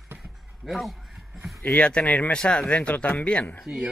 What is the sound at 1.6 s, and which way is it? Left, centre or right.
Speech, left.